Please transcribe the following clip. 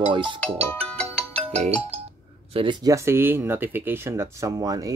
Voice call. Okay, so it is just a notification that someone